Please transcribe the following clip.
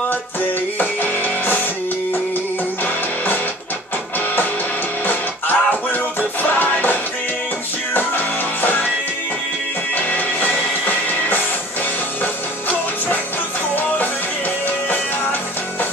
What they seem. I will define the things you dream. Go check the scores again.